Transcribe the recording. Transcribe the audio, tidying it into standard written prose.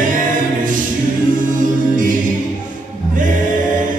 Surely.